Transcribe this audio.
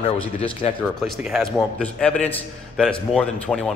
Was either disconnected or replaced. I think it has more, there's evidence that it's more than 21.